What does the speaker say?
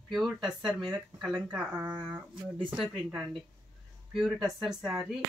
Pure tussar మీద కలంక digital print అండి. Pure tussar sari.